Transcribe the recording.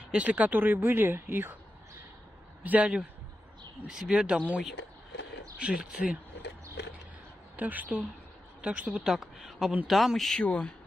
Если которые были, их взяли себе домой жильцы. Так что вот так. А вон там еще.